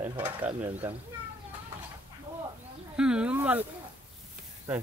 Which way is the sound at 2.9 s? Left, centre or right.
Centre.